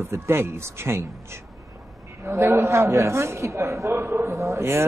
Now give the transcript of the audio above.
Of the days change. They will have the timekeeper. You know, it's